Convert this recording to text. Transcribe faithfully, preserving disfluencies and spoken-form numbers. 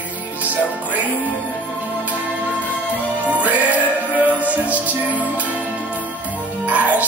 Of green, red roses too. I